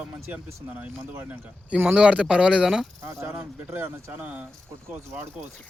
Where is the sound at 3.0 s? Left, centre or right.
Right.